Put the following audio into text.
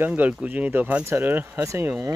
이런 걸 꾸준히 더 관찰을 하세요.